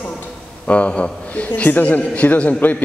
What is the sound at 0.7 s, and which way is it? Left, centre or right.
A man's voice, left.